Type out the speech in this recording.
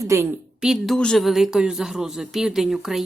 Південь під дуже великою загрозою. Південь України.